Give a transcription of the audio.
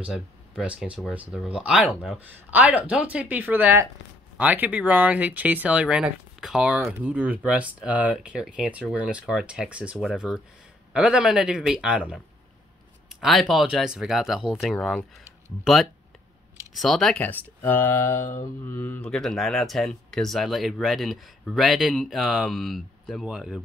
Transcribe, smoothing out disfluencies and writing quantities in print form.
Breast cancer awareness of the Revolt. I don't know. Don't take me for that. I could be wrong. I think Chase Elliott ran a car, Hooters breast cancer awareness car, Texas, whatever. I bet that might not even be. I don't know. I apologize if I got that whole thing wrong. But solid diecast. We'll give it a 9 out of 10 because I like it red and then what?